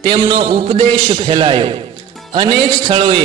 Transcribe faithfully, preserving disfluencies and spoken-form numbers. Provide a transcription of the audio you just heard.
તેમનો ઉપદેશ ફેલાયો. અનેક સ્થળોએ.